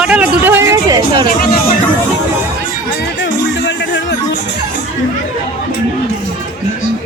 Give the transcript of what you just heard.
কটা হলো? দুটো হয়ে গেছে। ধরো। উল্টো পাল্টা ধরবো।